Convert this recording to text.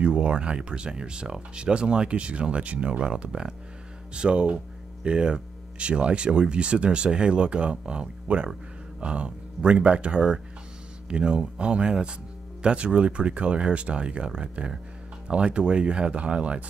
You are and how you present yourself. She doesn't like you, she's going to let you know right off the bat. So if she likes you, or if you sit there and say, hey, look, whatever, bring it back to her, you know, oh man, that's a really pretty color hairstyle you got right there. I like the way you have the highlights.